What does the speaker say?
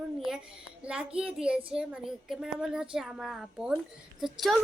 নিয়ে লাগিয়ে দিয়েছে, মানে ক্যামেরাম্যান হচ্ছে আমার আপন। তো চলো।